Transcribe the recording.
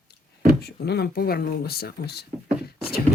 Щоб воно нам повернулося. Ось. Стягнули.